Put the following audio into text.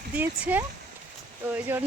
দিয়েছে, তো ওই জন্য।